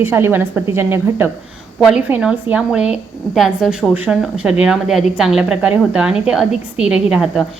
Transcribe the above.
शक्तिशाली वनस्पतीजन्य घटक पॉलिफेनॉल्स यामुळे त्याचं शोषण शरीरामध्ये अधिक चांगल्या प्रकारे होतं आणि ते अधिक स्थिरही राहतं.